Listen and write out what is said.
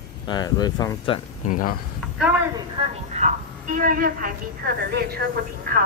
来，瑞芳站停靠。各位旅客您好，第二月台 B 侧的列车不停靠。